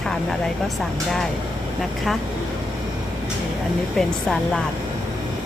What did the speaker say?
ทานอะไรก็สั่งได้นะคะ นี่อันนี้เป็นสลัด